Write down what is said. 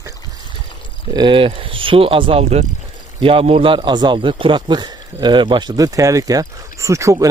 Su azaldı, yağmurlar azaldı, kuraklık başladı, tehlike. Su çok önemli.